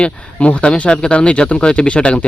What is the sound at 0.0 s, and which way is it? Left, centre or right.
Speech, left.